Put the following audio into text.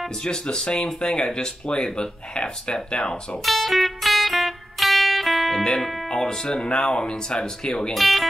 It's just the same thing I just played, but half step down. So, and then all of a sudden now I'm inside the scale again.